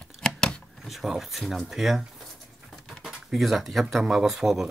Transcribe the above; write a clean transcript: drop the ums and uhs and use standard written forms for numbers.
Ich war auf 10 Ampere. Wie gesagt, ich habe da mal was vorbereitet.